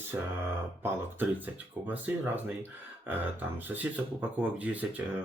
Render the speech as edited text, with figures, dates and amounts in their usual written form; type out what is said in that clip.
Палок 30 ковбаси разної, там сосисок упаковок 10.